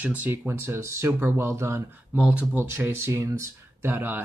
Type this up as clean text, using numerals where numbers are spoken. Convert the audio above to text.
Sequences, super well done. Multiple chase scenes that